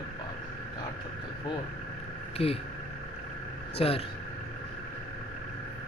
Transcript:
বাবা, 8 4 4। কি? 4।